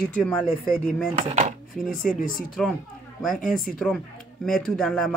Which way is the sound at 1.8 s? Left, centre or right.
Left.